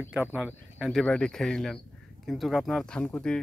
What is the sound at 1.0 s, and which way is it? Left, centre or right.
Speech, centre.